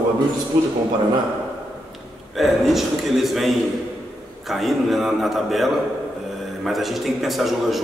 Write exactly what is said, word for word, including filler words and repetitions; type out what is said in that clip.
Abriu disputa com o Paraná? É nítido que eles vêm caindo, né, na, na tabela, é, mas a gente tem que pensar jogo a jogo.